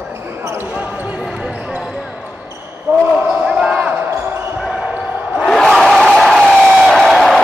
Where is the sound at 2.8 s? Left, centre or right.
Right.